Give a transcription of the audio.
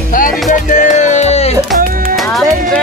Happy birthday! Happy.